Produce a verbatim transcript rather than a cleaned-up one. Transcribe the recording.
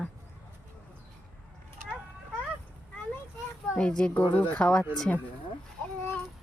এই যে গরু খাওয়াচ্ছে।